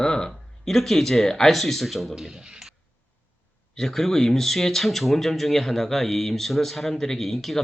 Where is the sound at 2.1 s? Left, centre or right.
Right.